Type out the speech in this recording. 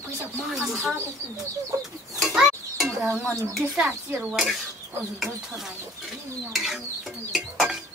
पैसा। Ngoni bisa ciru wa.